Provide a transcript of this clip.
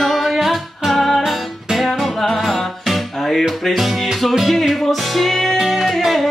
Joia rara, pérola, aí eu preciso de você.